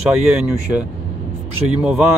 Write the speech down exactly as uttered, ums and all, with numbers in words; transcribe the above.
Przyzwyczajeniu się, w przyjmowaniu.